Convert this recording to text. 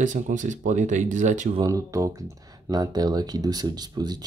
Assim como vocês podem estar aí desativando o toque na tela aqui do seu dispositivo.